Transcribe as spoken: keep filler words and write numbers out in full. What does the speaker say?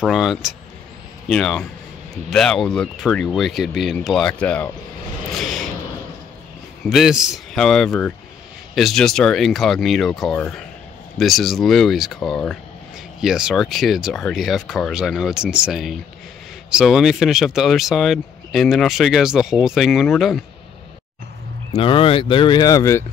Front, you know, that would look pretty wicked being blacked out. This, however, is just our incognito car. This is Louie's car. Yes, our kids already have cars. I know it's insane. So let me finish up the other side, and then I'll show you guys the whole thing when we're done. All right, there we have it.